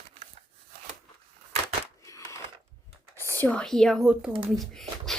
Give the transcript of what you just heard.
Все, я готовий.